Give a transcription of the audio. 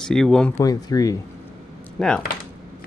1.3. Now,